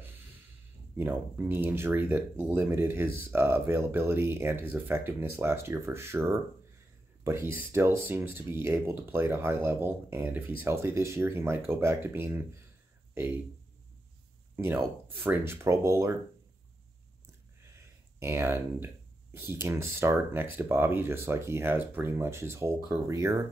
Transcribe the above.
knee injury that limited his availability and his effectiveness last year for sure. But he still seems to be able to play at a high level, and if he's healthy this year, he might go back to being a, fringe Pro Bowler. And he can start next to Bobby just like he has pretty much his whole career.